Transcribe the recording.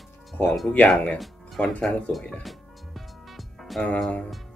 ของทุกอย่างเนี่ยค่อนข้างสวยนะครับ